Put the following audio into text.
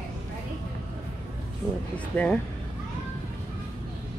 What is there?